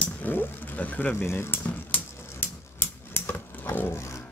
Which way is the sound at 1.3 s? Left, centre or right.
Left.